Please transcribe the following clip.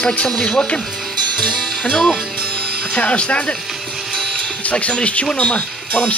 Like somebody's working. I know. I can't understand it. It's like somebody's chewing on my while I'm